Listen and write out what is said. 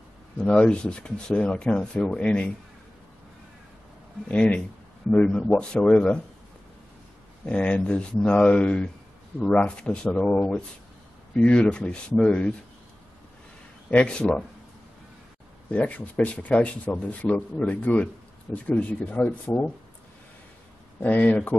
The nose is concerned, I can't feel any movement whatsoever, and there's no roughness at all. It's beautifully smooth. Excellent. The actual specifications of this look really good, as good as you could hope for. And of course,